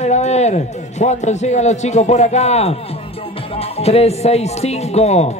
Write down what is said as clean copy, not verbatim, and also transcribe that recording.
A ver, cuando llegan los chicos por acá. 3, 6, 5.